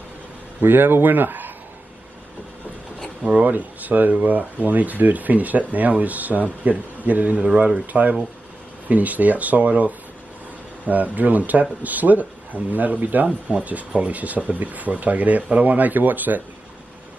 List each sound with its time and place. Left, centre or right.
0.6 s speech: right
3.3 s speech: right